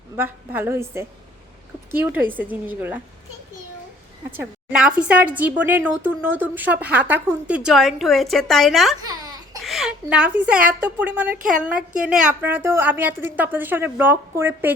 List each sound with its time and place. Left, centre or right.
0.2 s a woman's voice: centre
4.4 s speech: centre
9.0 s a sound: centre
9.6 s a woman's voice: centre